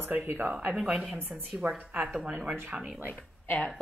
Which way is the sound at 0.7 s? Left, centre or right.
Centre.